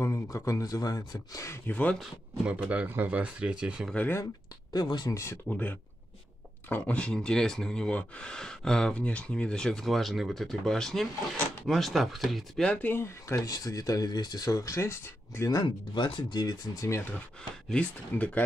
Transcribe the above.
Помню, как он называется. И вот мой подарок на 23 февраля, Т-80УД. Очень интересный у него внешний вид за счет сглаженной вот этой башни. Масштаб 35, количество деталей 246, длина 29 сантиметров. Лист ДК.